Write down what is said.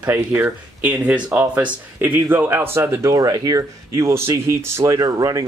Pay here in his office. If you go outside the door right here, you will see Heath Slater running